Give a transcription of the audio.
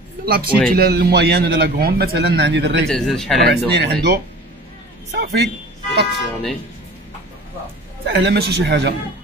La petite ولا ال moyenne ولا la grande. مثلا عندي دري كتعزل شحال عنده. 4 سنين عنده، صافي. Sélectionner. سهلة، ماشي شي حاجة.